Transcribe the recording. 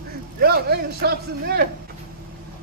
Yo, hey, the shop's in there.